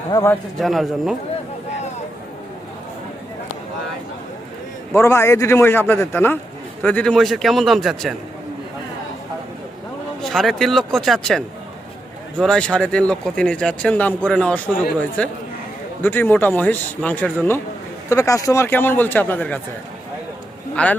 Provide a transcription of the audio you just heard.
হ্যাঁ ভাই, জানার জন্য। বড় ভাই, এই দুটি মহিষ আপনাদের তা না? তো এই দুটি মহিষের কেমন দাম চাচ্ছেন? 3.5 লক্ষ চাচ্ছেন। জোড়ায় 3.5 লক্ষ তিনি চাচ্ছেন, দাম করে নেওয়ার সুযোগ রয়েছে। দুটি মোটা মহিষ মাংসের জন্য। তবে কাস্টমার কেমন বলছে আপনাদের কাছে? 2.5।